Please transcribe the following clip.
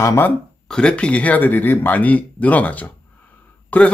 다만 그래픽이 해야 될 일이 많이 늘어나죠. 그래서